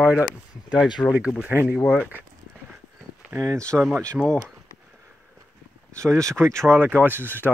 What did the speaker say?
It. Dave's really good with handiwork and so much more. So just a quick trailer, guys. This is